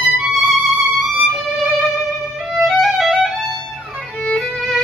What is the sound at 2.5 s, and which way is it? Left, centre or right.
Music, centre.